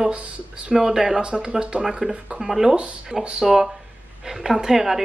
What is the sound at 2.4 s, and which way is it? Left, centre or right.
A woman's voice, centre.